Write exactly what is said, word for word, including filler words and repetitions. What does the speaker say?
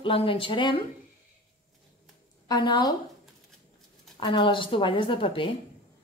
L'enganxarem en el, en les estovalles de paper.